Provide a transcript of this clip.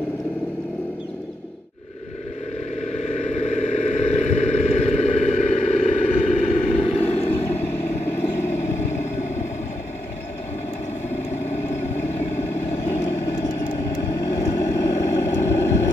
(no speech)